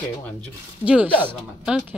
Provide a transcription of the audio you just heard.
Okay, one juice. Juice. Doesn't matter. Okay.